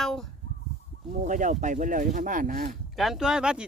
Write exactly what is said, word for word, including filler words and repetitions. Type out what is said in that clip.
หมู่เขาเจ้าไปเบิดแล้วอยู่ข้างบ้านนะ การตัวว่าสิ